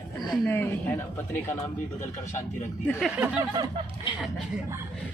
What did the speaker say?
नहीं। है ना? पत्नी का नाम भी बदलकर शांति रख दिया।